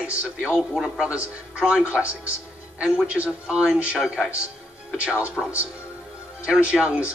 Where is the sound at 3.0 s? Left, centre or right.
Right.